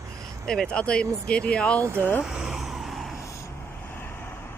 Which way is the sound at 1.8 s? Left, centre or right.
Right.